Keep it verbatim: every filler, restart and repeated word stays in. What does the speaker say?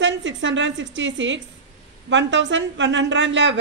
Six hundred sixty six, one thousand one hundred eleven.